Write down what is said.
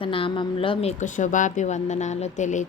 నామంలో మీకు శుభాభివందనాలు.